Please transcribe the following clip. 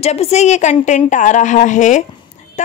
जब से ये कंटेंट आ रहा है।